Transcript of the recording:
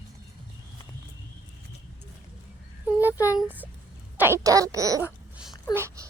இல்லை ஃப்ரெண்ட்ஸ், டைட்டாக இருக்கு. அம்மே.